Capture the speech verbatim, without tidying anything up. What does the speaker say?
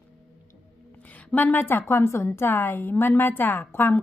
มันมาจากความสนใจ มันมาจากความ